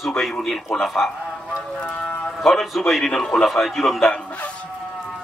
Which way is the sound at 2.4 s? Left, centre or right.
Centre.